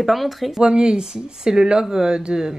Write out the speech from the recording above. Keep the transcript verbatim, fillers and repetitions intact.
J'ai pas montré, on voit mieux ici, c'est le love de,